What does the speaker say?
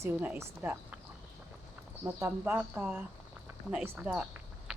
Na isda. Matambaka na isda.